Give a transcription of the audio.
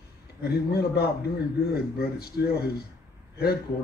And he went about doing good, but it's still his headquarters.